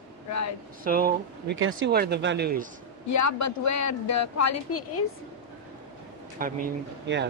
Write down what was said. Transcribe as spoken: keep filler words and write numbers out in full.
Right. So we can see where the value is. Yeah, but where the quality is? I mean, yeah.